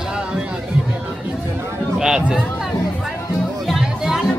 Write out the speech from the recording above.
Gracias.